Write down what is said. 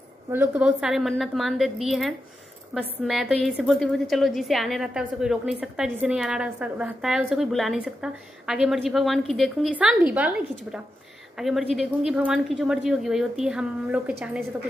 वो लोग तो बहुत सारे मन्नत मान दे दिए हैं। बस मैं तो यही से बोलती हूँ चलो जिसे आने रहता है उसे कोई रोक नहीं सकता, जिसे नहीं आना रहता है उसे कोई बुला नहीं सकता। आगे मर्जी भगवान की देखूंगी। ईशान भी बाल नहीं खींच बेटा, आगे मर्जी देखूंगी भगवान की, जो मर्जी होगी वही होती है। हम लोग के चाहने से तो कुछ।